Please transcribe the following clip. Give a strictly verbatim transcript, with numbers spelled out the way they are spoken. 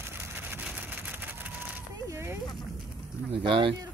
See you. There we go.